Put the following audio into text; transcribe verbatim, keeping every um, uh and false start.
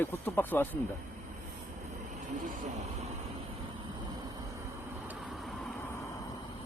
고스트박스 왔습니다. 정체성.